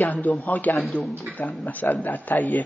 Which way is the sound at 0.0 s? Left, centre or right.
Left.